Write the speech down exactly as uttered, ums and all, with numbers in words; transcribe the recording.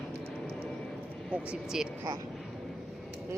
หกสิบเจ็ดค่ะ